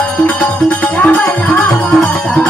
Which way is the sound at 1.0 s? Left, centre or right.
Left.